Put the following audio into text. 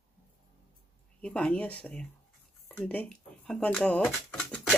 이거 아니었어요. 근데 한 번 더.